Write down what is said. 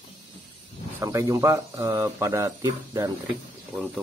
Sampai jumpa pada tips dan trik untuk.